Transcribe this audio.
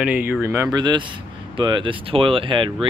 Many of you remember this, but this toilet had